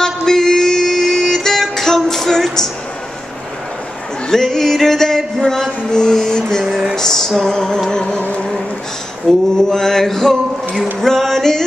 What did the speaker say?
Me their comfort, and later they brought me their song. Oh, I hope you run.